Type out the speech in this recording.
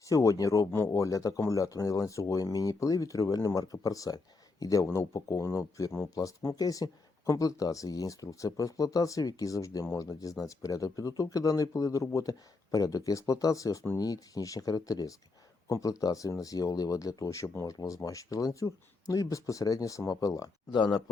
Сьогодні робимо огляд акумуляторної ланцюгової міні-пили від торгівельної марки Parkside. Йде воно упаковано в фірмовому пластиковому кейсі. В комплектації є інструкція по експлуатації, в якій завжди можна дізнатися порядок підготовки даної пили до роботи, порядок експлуатації, основні її технічні характеристики. В комплектації у нас є олива для того, щоб можна було змащити ланцюг, ну і безпосередньо сама пила. Дана